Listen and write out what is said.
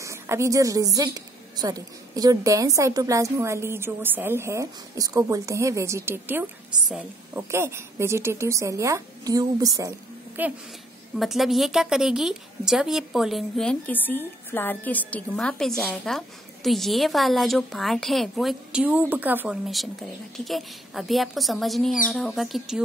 अब ये जो ये जो डेंस साइटोप्लाज्म वाली जो सेल है इसको बोलते हैं vegetative cell. Okay, vegetative cell या tube cell. Okay, मतलब ये क्या करेगी, जब ये पोलन ग्रेन किसी फ्लावर के स्टिग्मा पे जाएगा तो ये वाला जो पार्ट है वो एक ट्यूब का फॉर्मेशन करेगा। ठीक है, अभी आपको समझ नहीं आ रहा होगा कि ट्यूब।